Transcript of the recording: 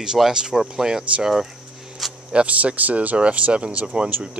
These last four plants are F6s or F7s of ones we've